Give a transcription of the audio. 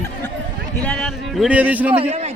Video తీసినందుకు.